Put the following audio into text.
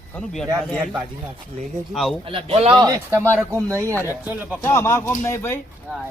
કનું બેઠા બેટ બાજી નાખી લઈ લેજો. આવું. બોલાવો, તમારે કોમ નહીં યાર. ચા અમાર કોમ નહીં ભાઈ. હા.